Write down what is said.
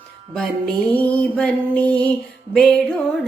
ಬನ್ನಿ ಬನ್ನಿ ಬೇಡೋಣ.